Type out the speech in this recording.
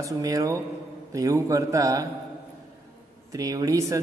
ઉમેરો. તો એવું કરતા 23.